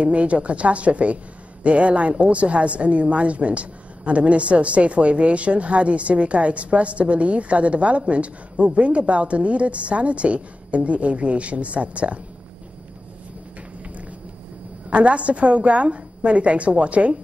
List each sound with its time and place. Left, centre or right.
0.0 s a woman's voice: right
14.9 s a woman's voice: right